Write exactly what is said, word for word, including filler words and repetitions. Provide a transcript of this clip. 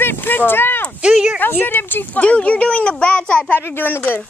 Been pinned Well, down! How's dude, you're you, that M G five going up? dude, you're doing the bad side. Patrick's doing the good.